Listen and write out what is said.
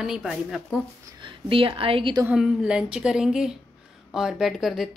नहीं पा रही मैं आपको। दिया आएगी तो हम लंच करेंगे और बेड कर देते।